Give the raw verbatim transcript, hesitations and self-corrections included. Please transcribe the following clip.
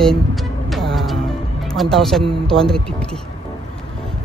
Uh, one thousand two hundred fifty.